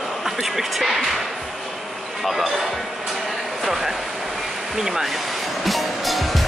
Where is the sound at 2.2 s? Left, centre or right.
Centre.